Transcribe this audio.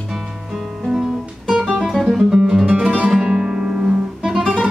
(no speech)